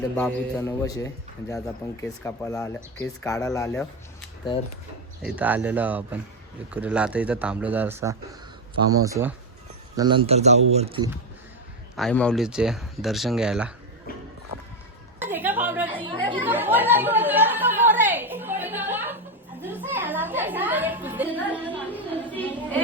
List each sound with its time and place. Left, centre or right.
0.2 s a man's voice: centre
5.2 s a man's voice: centre
11.9 s speech: centre
14.1 s music: left
15.2 s a sound: centre
16.0 s chatter: centre
16.4 s chatter: centre
19.6 s music: centre
22.3 s a sound: centre